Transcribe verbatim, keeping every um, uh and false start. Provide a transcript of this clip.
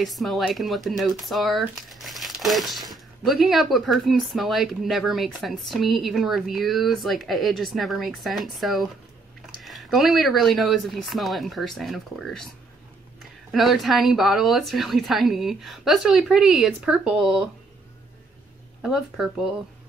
Smell like and what the notes are, which looking up what perfumes smell like never makes sense to me. Even reviews, like it just never makes sense. So the only way to really know is if you smell it in person, of course. Another tiny bottle. It's really tiny, but it's really pretty. It's purple. I love purple.